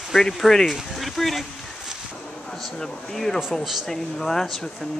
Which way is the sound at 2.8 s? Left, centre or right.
Centre.